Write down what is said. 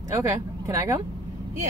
Okay. Can I come? Yeah.